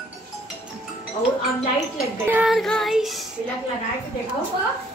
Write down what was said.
और अब लाइट लग गई यार गाइस। तिलक लगा के देखो।